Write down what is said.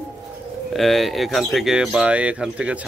এখান থেকে বা এখান থেকে।